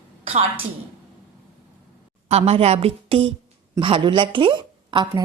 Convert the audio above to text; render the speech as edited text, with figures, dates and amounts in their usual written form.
খাঁটি। আমার আবৃত্তি ভালো লাগলে আপনারা।